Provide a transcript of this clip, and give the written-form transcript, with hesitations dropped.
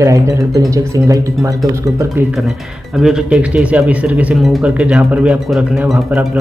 Right hand side पर नीचे एक single tick mark है, उसके ऊपर क्लिक करना है। अब ये जो टेक्स्ट है इसे आप इस तरीके से मूव करके जहाँ पर भी आपको रखना है वहाँ पर आप।